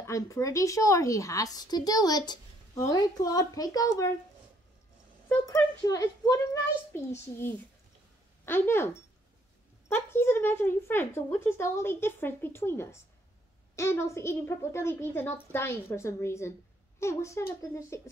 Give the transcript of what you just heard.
I'm pretty sure he has to do it. Alright, Claude, take over. So Kruncha is one of my species. I know. But he's an imaginary friend, so which is the only difference between us? And also eating purple jelly beans and not dying for some reason. Hey, what's that up in the